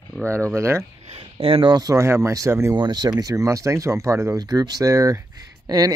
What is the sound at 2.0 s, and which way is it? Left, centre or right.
Speech, right.